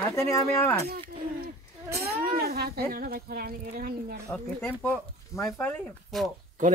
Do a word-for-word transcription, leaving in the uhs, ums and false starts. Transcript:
Hatene ami aman. Oke, tempo mai fali fo.